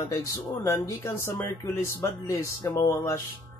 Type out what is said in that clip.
Kaigsuonan, gikan sa Merkules Badlis nga mao ang.